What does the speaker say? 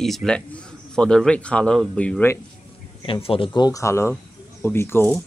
Is black. For the red color will be red, and for the gold color will be gold.